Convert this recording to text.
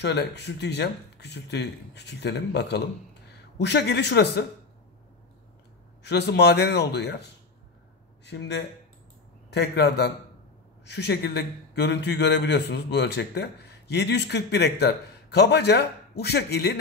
Şöyle küçülteceğim. Küçültelim bakalım. Uşak ili şurası. Şurası madenin olduğu yer. Şimdi tekrardan şu şekilde görüntüyü görebiliyorsunuz bu ölçekte. 741 hektar. Kabaca Uşak ili.